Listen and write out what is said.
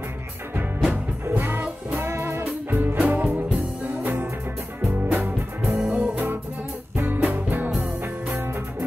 Outside in the cold distance, oh, I can't get down.